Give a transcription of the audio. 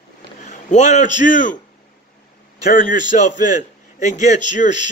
Why don't you turn yourself in and get your shit?